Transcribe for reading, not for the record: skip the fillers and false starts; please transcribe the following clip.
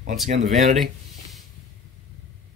Once again, the vanity.